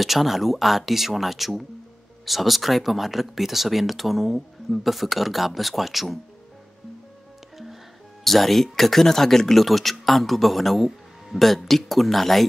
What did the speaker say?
ለቻናሉ አዲስ የሆናችሁ subscribe በማድረግ ቤተሰብ እንድትሆኑ በፍቅር ጋበዝኳችሁ። ዛሬ ከክህነት አገልግሎቶች አንዱ በሆነው በዲቁና ላይ